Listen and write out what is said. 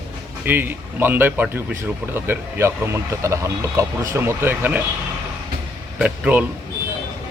এই মান্দাই পার্টি অফিসের উপরে তাদের এই আক্রমণটা তারা হানলো। কাপুরুষের মতো এখানে পেট্রোল।